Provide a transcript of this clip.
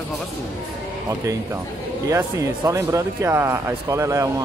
As novas turmas. Ok, então. E assim, só lembrando que a escola ela é uma